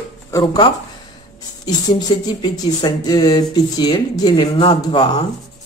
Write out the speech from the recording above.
Рукав из 75 петель делим на 2.